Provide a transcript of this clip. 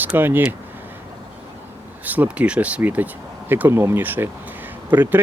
Скані слабкіше світить, економніше. При